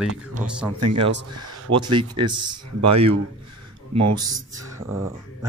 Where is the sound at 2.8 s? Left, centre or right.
Right.